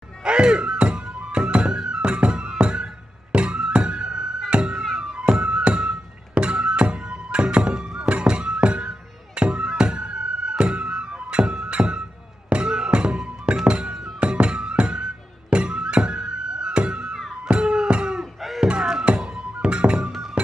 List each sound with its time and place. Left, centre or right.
0.2 s music: centre